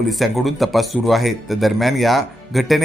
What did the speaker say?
पोलिसांकडून तपास सुरू आहे. तर दरम्यान या घटने.